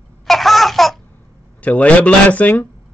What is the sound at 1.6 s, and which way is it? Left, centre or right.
A man's voice, centre.